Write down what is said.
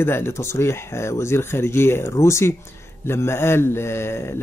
لتصريح وزير الخارجية الروسي لما قال.